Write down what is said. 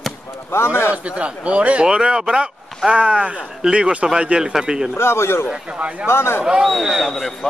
Πάμε. Ωραίος Πετράκ. Ωραίο. Ωραίο, μπράβο. Α, λίγο στο Βαγγέλη θα πήγαινε. Μπράβο Γιώργο. Πάμε.